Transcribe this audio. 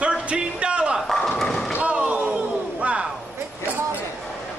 $13. Oh, wow.